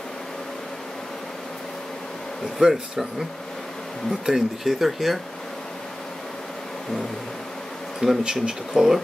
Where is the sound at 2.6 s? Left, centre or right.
Centre.